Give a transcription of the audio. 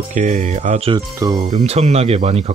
이렇게 아주 또 엄청나게 많이 갖고.